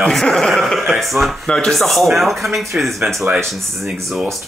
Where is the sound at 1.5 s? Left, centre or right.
Centre.